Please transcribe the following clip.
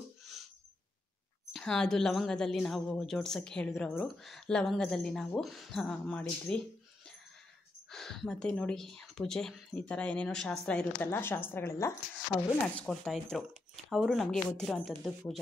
ಅದು ಲವಂಗದಲ್ಲಿ ನಾವು ಜೋಡ್ಸೋಕ್ಕೆ ಹೇಳಿದ್ರು ಅವರು, ಲವಂಗದಲ್ಲಿ ನಾವು ಮಾಡಿದ್ವಿ. ಮತ್ತು ನೋಡಿ ಪೂಜೆ ಈ ಥರ ಏನೇನೋ ಶಾಸ್ತ್ರ ಇರುತ್ತಲ್ಲ, ಶಾಸ್ತ್ರಗಳೆಲ್ಲ ಅವರು ನಡೆಸ್ಕೊಡ್ತಾಯಿದ್ರು. ಅವರು ನಮಗೆ ಗೊತ್ತಿರೋವಂಥದ್ದು ಪೂಜೆ.